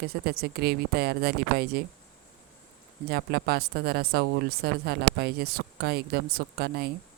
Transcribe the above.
कसं त्याचं ग्रेव्ही तयार झाली पाहिजे, म्हणजे आपला पास्ता जरासा ओलसर झाला पाहिजे, सुक्का, एकदम सुक्का नाही.